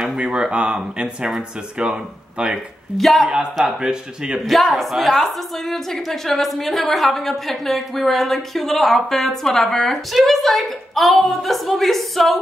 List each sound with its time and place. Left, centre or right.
0.0 s speech: centre
3.0 s a woman's voice: centre
3.6 s speech: centre
4.7 s a woman's voice: centre